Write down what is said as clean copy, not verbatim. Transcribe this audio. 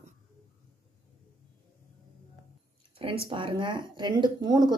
Friends பாருங்கள், 2-3.